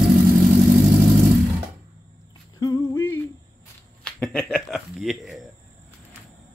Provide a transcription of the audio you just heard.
Hooey. Yeah.